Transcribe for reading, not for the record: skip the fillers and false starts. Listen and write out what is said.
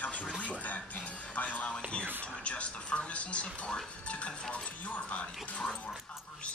Helps relieve back pain by allowing you to adjust the firmness and support to conform to your body for a more proper.